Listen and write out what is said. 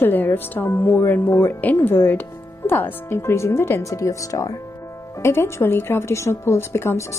Layer of star more and more inward, thus increasing the density of star. Eventually, gravitational pulse becomes